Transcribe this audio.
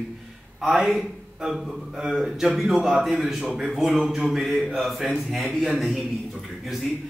जब भी लोग आते हैं मेरे शो पे, वो लोग जो मेरे फ्रेंड्स हैं भी या नहीं भी, you see.